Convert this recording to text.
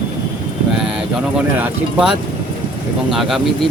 জনগণের আশীর্বাদ এবং আগামী দিন।